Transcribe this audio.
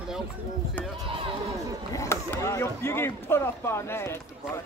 You're getting put off by a man.